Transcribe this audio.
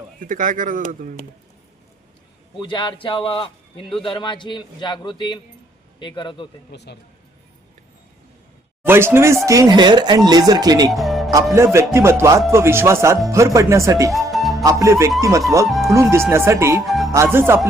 तिथे काय करत होता तुम्ही? पूजा अर्चा व हिंदू धर्माची जागृती हे करत होते. Vaishnavi Skin Hair and Laser Clinic. आपल्या व्यक्तिमत्वात व विश्वासात भर पडण्यासाठी, आपले व्यक्तिमत्व खुलून दिसण्यासाठी आजच आपल्या.